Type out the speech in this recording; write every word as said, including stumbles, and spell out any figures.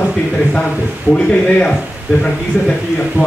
Que interesantes, publica ideas de franquicias de aquí actuales.